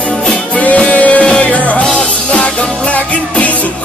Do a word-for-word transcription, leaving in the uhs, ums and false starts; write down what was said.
Well, your heart's like a blackened piece of